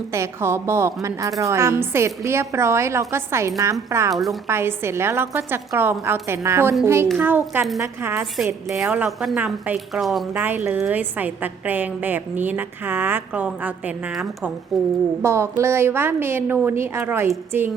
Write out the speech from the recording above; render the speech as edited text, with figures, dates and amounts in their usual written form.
แต่ขอบอกมันอร่อยตำเสร็จเรียบร้อยเราก็ใส่น้ำเปล่าลงไปเสร็จแล้วเราก็จะกรองเอาแต่น้ำปูคนให้เข้ากันนะคะ เสร็จแล้วเราก็นำไปกรองได้เลย ใส่ตะแกรงแบบนี้นะคะ กรองเอาแต่น้ำของปู บอกเลยว่าเมนูนี้อร่อยจริง